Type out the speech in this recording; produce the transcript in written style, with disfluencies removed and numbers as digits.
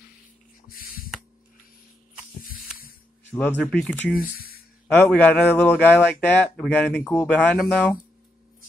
She loves her Pikachus. Oh, we got another little guy like that. Do we got anything cool behind him, though?